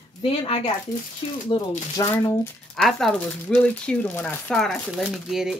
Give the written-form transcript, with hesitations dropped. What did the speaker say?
Then I got this cute little journal. I thought it was really cute, and when I saw it, I said, let me get it.